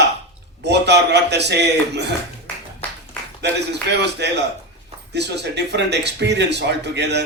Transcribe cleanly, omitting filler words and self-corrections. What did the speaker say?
Both are not the same. That is his famous dialogue. This was a different experience altogether.